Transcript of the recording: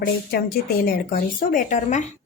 આપણે 1 ચમચી તેલ એડ કરીશું બેટરમાં.